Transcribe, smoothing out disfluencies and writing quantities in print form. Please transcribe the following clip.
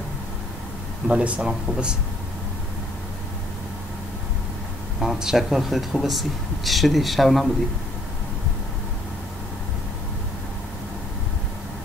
بله سلام، خوب است؟ تشکر، خودت خوب هستی؟ چی شدی؟ شب نبودی؟